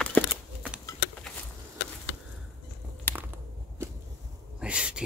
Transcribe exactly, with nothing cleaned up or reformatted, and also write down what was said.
Mist.